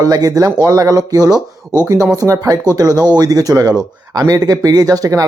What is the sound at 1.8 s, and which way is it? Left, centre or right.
Speech, right.